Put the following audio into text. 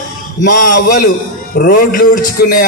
మా అవ్వలు రోడ్లు ఊడ్చుకునే.